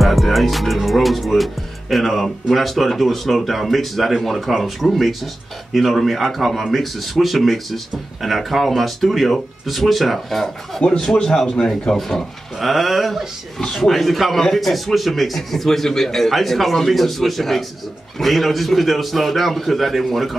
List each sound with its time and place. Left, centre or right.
0.0 s music: centre
2.5 s speech: centre
11.1 s a man's voice: centre